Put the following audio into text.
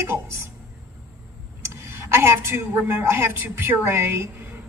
Pickles. I have to remember, I have to puree.